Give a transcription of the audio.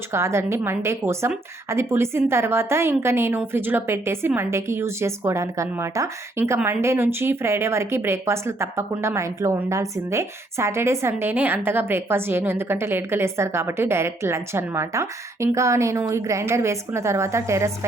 కాదండి, మండే కోసం. అది పులిసిన తర్వాత ఇంకా నేను ఫ్రిడ్జ్లో పెట్టేసి మండేకి యూజ్ చేసుకోవడానికి అనమాట. ఇంకా మండే నుంచి ఫ్రైడే వరకు బ్రేక్ఫాస్ట్లు తప్పకుండా మా ఇంట్లో ఉండాల్సిందే. సాటర్డే సండేనే అంతగా బ్రేక్ఫాస్ట్ చేయను, ఎందుకంటే లేట్గా లేస్తారు కాబట్టి డైరెక్ట్ లంచ్ అనమాట. ఇంకా నేను ఈ గ్రైండర్ వేసుకున్న తర్వాత టెర్రస్.